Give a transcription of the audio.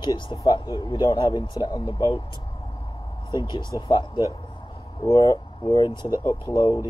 It's the fact that we don't have internet on the boat. I think it's the fact that we're into the upload.